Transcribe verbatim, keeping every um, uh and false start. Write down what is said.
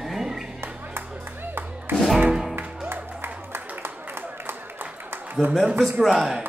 The Memphis Grind.